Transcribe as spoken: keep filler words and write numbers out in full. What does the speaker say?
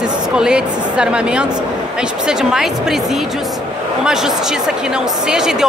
Esses coletes, esses armamentos. A gente precisa de mais presídios, uma justiça que não seja ideológica.